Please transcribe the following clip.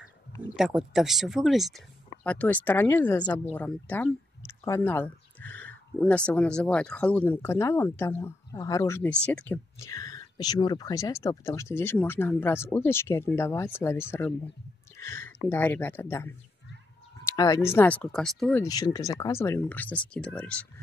Так вот это все выглядит. По той стороне за забором там канал. У нас его называют холодным каналом. Там огороженные сетки. Почему рыбхозяйство? Потому что здесь можно брать удочки, арендовать, ловить рыбу. Да, ребята, да. Не знаю, сколько стоит. Девчонки заказывали, мы просто скидывались.